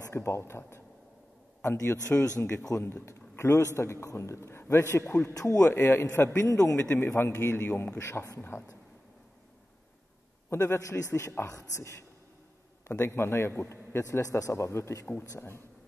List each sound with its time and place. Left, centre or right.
0.1 s a man's voice: left
5.3 s a man's voice: left
5.6 s a man's voice: left
6.5 s a man's voice: left
6.8 s a man's voice: left
8.1 s a man's voice: left
10.5 s a man's voice: left
12.8 s a man's voice: left
14.3 s a man's voice: left